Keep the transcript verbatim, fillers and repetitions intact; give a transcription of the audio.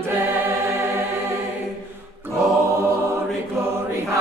Day. Glory, glory,